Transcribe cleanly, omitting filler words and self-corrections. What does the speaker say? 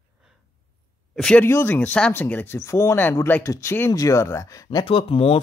If you're using a Samsung Galaxy phone and would like to change your network mode